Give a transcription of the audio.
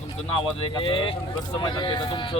तुमचं नावाचं एक आता शंकरचं मैदान, त्याचं तुमचं.